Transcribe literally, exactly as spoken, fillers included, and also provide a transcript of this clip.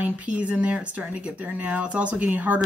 P's in there. It's starting to get there now. It's also getting harder.